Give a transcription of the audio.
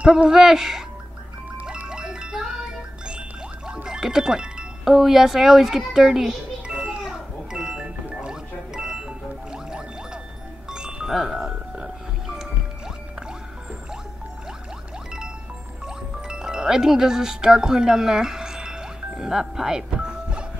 Purple fish! Get the coin. Oh yes, I always get 30. Okay, thank you. I will check it after I'm done cleaning. I think there's a star coin down there in that pipe.